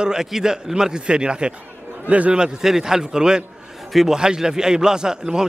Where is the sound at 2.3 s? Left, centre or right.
Centre.